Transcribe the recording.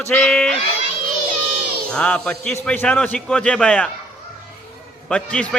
છે? હા, 25 પૈસાનો સિક્કો છે ભાઈ. 25.